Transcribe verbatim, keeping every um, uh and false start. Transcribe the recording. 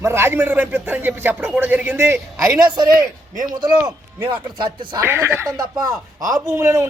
మరి రాజమండ్రి పంపిస్తానని చెప్పి చెప్పడం కూడా జరిగింది. అయినా సరే మేము వదలం, మేము అక్కడ సత్య సాధన చేస్తాం తప్ప ఆ భూమిలోనే.